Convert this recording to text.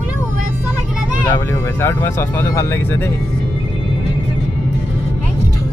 পূজা বুলি শুভেচ্ছা। আৰু তোমাৰ চশমাটো ভাল লাগিছে দেই।